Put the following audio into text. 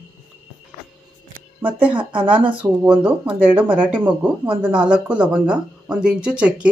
ಮತ್ತು ಅನಾನಸ್ ಹೂವು ಒಂದೆರಡು ಮರಾಠಿ ಮೊಗ್ಗು, ಒಂದು 4 ಲವಂಗ, 1 ಇಂಚು ಚಕ್ಕೆ.